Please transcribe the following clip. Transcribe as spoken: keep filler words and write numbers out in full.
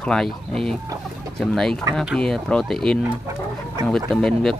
ថ្លៃហើយចំណីខ្លះវាប្រូតេអ៊ីននិងវីតាមីនវា។